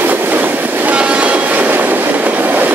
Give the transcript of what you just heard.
(no speech)